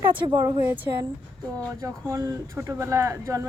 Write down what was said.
কাছে বড় হয়েছেন? তো যখন ছোটবেলা জন্মের।